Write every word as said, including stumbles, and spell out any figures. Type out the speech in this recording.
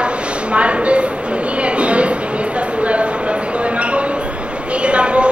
Martes y miércoles en esta ciudad de San Francisco de Macorís y que tampoco.